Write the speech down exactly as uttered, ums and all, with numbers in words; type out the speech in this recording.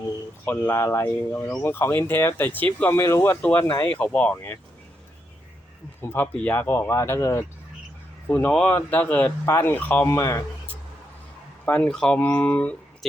คนละอะไรก็ไม่รู้มันของ Intel แต่ชิปก็ไม่รู้ว่าตัวไหนเขาบอกไง คุณพ่อปิยะก็บอกว่าถ้าเกิด คุณโน้ตถ้าเกิดปั้นคอมอ่ะ ปั้นคอม